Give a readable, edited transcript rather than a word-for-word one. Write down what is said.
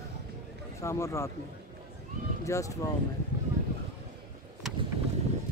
शाम और रात में। Just wow man.